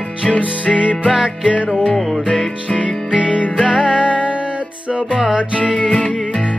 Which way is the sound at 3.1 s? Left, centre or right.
Right.